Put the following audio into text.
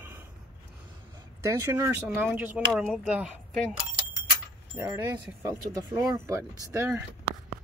Tensioner. So now I'm just gonna remove the pin. There it is. It fell to the floor, but it's there.